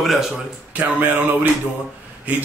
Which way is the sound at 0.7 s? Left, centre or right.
Right.